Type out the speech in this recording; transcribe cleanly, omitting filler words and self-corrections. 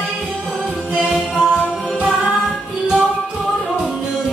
내 마음만 놓고로는.